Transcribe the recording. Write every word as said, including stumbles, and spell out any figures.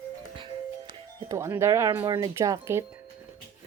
Ito, Under Armour na jacket.